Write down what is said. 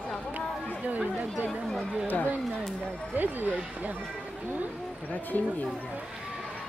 一人だけでも十分なんだって、すずちゃん。给它清洁一下。